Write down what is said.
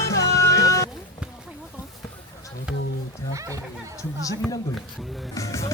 저도 대학교 2021년도에 원래.